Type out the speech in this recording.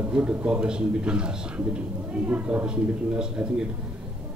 Good cooperation between us. I think it.